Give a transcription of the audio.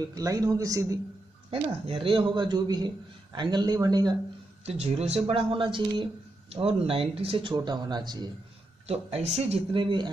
एक लाइन होगी सीधी, है ना, या रे होगा, जो भी है, एंगल नहीं बनेगा। तो 0 से बड़ा होना चाहिए और 90 से छोटा होना चाहिए। तो ऐसे जितने भी।